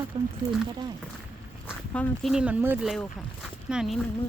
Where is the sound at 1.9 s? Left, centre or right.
Centre.